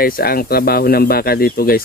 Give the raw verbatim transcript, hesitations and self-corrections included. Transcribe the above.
Guys, ang trabaho ng baka dito guys.